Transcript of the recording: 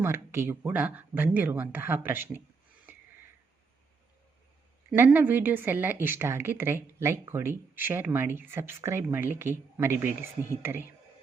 ಮಾರ್ಕಿಗೂ ಕೂಡ ಬಂದಿರುವಂತಹ ಪ್ರಶ್ನೆ. ನನ್ನ ವಿಡಿಯೋಸ್ ಎಲ್ಲ ಇಷ್ಟ ಆಗಿದ್ದರೆ ಲೈಕ್ ಕೊಡಿ, ಶೇರ್ ಮಾಡಿ, ಸಬ್ಸ್ಕ್ರೈಬ್ ಮಾಡಲಿಕ್ಕೆ ಮರಿಬೇಡಿ ಸ್ನೇಹಿತರೆ.